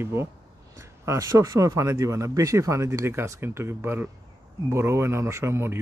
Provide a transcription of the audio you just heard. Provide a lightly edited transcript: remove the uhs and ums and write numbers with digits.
আর সব সময় পানি দিবা না, বেশি পানি দিলে গাছ কিন্তু একবার বড় হয় না, অনেক সময় মরিও।